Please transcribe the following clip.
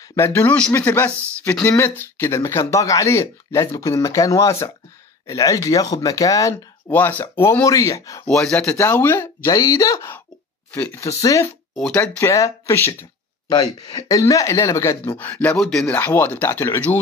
ما ادلوش متر بس في 2 متر كده المكان ضاق عليه، لازم يكون المكان واسع. العجل ياخد مكان واسع ومريح وذات تهوية جيدة في الصيف وتدفئة في الشتاء. طيب الماء اللي أنا بقدمه لابد ان الاحواض بتاعت العجول.